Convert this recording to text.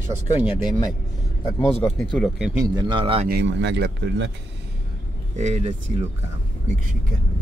És az könnyedén megy. Hát mozgatni tudok én minden, a lányaim majd meglepődnek. Édes cilukám, Miksike.